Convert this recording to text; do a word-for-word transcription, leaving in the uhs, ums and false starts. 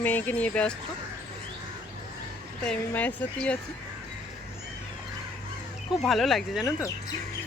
মেয়েকে নিয়ে ব্যস্ত, তাই আমি মায়ের সাথেই আছি। খুব ভালো লাগছে জানো তো।